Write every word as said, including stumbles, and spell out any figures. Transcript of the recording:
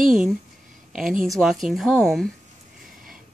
And he's walking home.